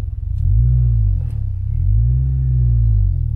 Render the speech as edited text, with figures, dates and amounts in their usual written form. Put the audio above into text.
(no speech)